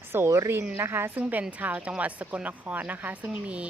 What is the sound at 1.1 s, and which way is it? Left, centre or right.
Speech, right.